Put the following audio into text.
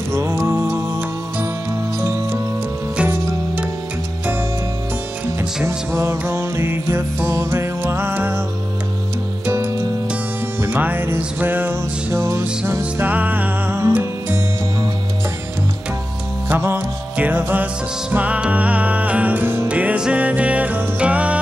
Road. And since we're only here for a while, we might as well show some style. Come on, give us a smile. Isn't it a